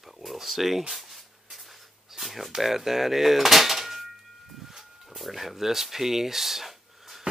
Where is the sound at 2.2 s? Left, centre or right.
Centre.